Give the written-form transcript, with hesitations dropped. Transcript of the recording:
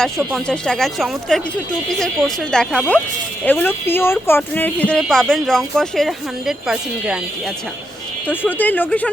450 টাকায় চমৎকার কিছু টু পিসের কোর্সের দেখাবো। এগুলো পিওর কটনের ভিতরে পাবেন, রংকসের 100% গ্যারান্টি। আচ্ছা, তো শুরুতেই লোকেশন।